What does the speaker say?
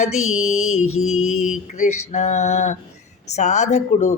దీహి కృష్ణ. సాధకుడు.